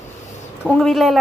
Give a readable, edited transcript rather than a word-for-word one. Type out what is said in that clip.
உங்கள் வீட்டில்.